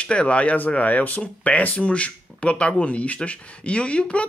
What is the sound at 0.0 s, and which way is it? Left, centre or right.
Speech, left.